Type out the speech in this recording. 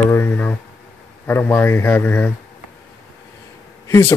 You know, I don't mind having him. He's a